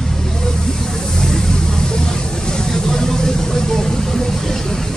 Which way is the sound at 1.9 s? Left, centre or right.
Left.